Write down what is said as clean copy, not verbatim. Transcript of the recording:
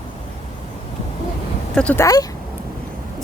To tutaj?